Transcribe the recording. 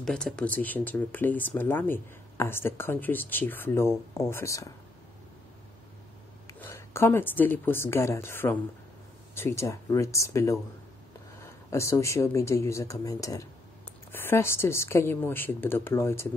Better positioned to replace Malami as the country's chief law officer. Comments Daily Post gathered from Twitter reads below. A social media user commented, Festus Keyamo should be deployed to